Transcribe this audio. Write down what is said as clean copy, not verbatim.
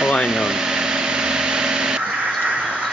Align on.